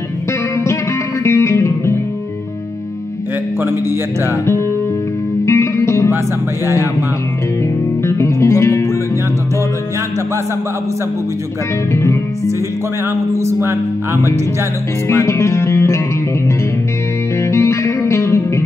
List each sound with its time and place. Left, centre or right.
1.2 s music: left
5.4 s music: left
6.1 s speech: right
8.0 s music: left
11.9 s music: left
13.1 s speech: right
15.0 s music: left
17.4 s music: left